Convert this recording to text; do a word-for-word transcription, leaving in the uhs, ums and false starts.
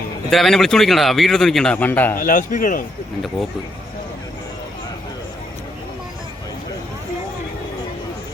ഇത്ര അവനെ വിളിച്ചോണ്ടിരിക്കണ്ടാ, വീടെടുത്ത് നിൽക്കണ്ട മണ്ട. ലൗഡ് സ്പീക്കറോ? നിന്റെ കോപ്പ്.